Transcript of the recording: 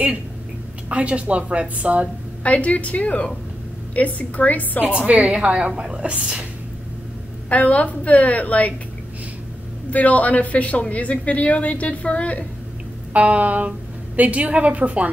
I just love Red Sun. I do too. It's a great song. It's very high on my list. I love the, like, little unofficial music video they did for it. They do have a performance.